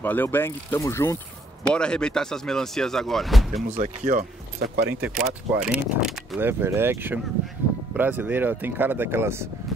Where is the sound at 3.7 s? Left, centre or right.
Right.